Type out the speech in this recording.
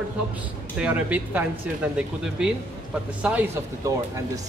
Tops, they are a bit fancier than they could have been, but the size of the door and the